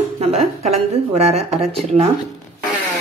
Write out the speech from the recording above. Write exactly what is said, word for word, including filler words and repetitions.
நம்ம கலந்து ஒரு அரை அரைச்சிடலாம்.